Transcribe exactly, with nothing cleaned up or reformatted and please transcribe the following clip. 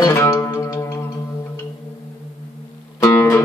(no speech)